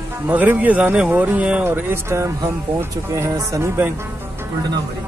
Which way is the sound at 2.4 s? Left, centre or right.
Right.